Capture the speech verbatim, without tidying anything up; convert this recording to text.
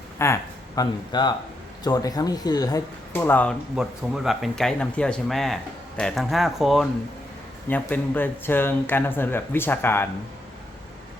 อ่ะก่อนอื่นก็โจทย์ในครั้งนี้คือให้พวกเราบทสมบทบาทเป็นไกด์นำเที่ยวใช่ไหมแต่ทั้ง ห้า คน ยังเป็นเชิงการนำเสนอแบบวิชาการ